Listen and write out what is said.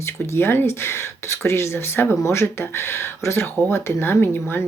Діяльність, то, скоріш за все, ви можете розраховувати на мінімальний.